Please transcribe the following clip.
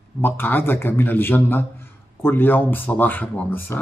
مقعدك من الجنة كل يوم صباحا ومساء.